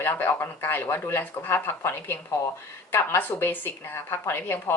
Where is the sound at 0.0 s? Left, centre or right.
Left.